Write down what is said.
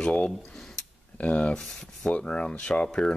Old, floating around the shop here.